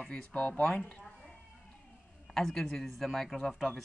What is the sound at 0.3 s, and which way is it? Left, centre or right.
Speech, left.